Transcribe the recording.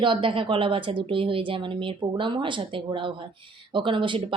রথ দেখা কলা বাছা দুটোই হয়ে যায়, মানে মেয়ের প্রোগ্রামও হয় সাথে ঘোরাও হয়। ওখানে বসে একটু।